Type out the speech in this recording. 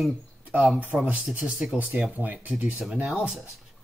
from a statistical standpoint to do some analysis.